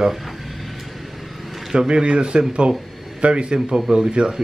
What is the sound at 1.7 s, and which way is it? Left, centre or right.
A man's voice, right.